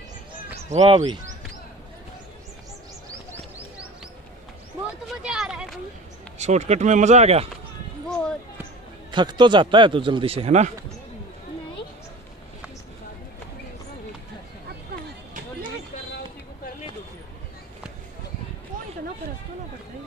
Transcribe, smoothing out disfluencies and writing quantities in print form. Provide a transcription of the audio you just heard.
वाह भाई, बहुत मजा आ रहा है भाई। शॉर्टकट में मजा आ गया। बहुत। थक तो जाता है तू जल्दी से, है ना? नहीं। अब कहाँ? कोई इतना फर्क तो ना पड़ता।